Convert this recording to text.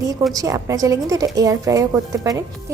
দিয়ে করছি, আপনারা চাইলে কিন্তু এটা এয়ার ফ্রাইও করতে পারেন।